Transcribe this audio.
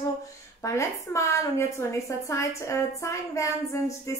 So beim letzten Mal und jetzt so in nächster Zeit zeigen werden, sind.